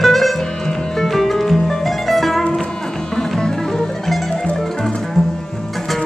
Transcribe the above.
(no speech)